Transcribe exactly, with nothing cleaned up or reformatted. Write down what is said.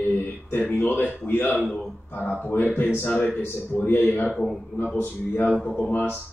Eh, terminó descuidando para poder pensar de que se podría llegar con una posibilidad un poco más.